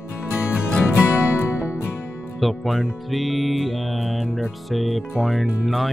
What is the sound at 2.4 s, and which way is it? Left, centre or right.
Music, centre.